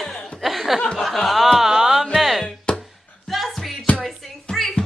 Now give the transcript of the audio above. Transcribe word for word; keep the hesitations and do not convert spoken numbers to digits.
Amen. Thus rejoicing, free.